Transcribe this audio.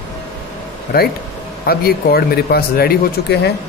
Right. अब ये cord मेरे पास रेडी हो चुके हैं।